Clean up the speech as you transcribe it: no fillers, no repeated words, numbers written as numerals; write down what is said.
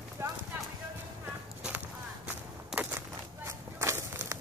Jump that we don't even have to. Like.